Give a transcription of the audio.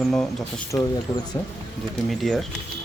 জন্য যথেষ্ট ইয়ে করেছে, যেহেতু মিডিয়ার।